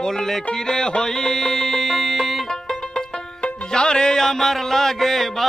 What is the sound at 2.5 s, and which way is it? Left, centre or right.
Music, centre.